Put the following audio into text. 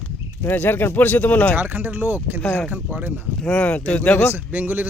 হ্যাঁ, ঝাড়খণ্ড পড়ছে তো মনে হয়। ঝাড়খণ্ডের লোক কিন্তু ঝাড়খণ্ড পড়ে না। হ্যাঁ, তো দেখো। বেঙ্গলির।